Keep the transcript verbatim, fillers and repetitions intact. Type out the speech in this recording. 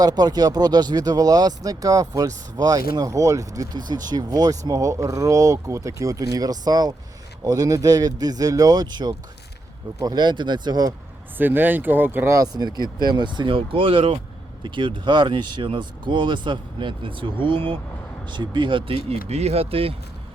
Парк продаж від власника Volkswagen Golf дві тисячі восьмого року. Такий от універсал, один і дев'ять дизельочок. Ви погляньте на цього синенького красення, такий темно-синього кольору. Такі от гарні ще у нас колеса. Гляньте на цю гуму. Ще бігати і бігати.